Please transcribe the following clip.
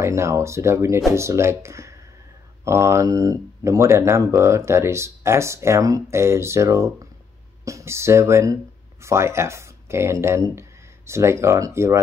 Right now, so that we need to select on the model number, that is SMA075F. Okay, and then select on erase.